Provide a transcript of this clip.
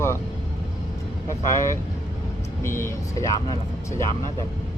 ก็ คล้ายๆมีสยามนั่นแหละครับสยามน่าจะ